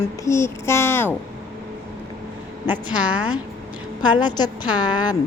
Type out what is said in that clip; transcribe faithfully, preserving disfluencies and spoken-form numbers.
ที่เก้า นะคะ พระราชทาน